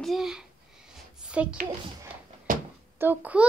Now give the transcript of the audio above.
7, 8, 9.